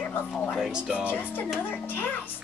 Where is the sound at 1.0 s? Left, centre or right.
Left.